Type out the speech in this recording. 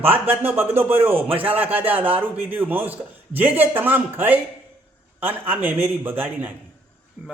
ભાત ભાતનો બગદો ભર્યો, મસાલા ખાધા, દારૂ પીધું, માંસ, જે જે તમામ ખાઈ અને આ મેમેરી બગાડી નાખી.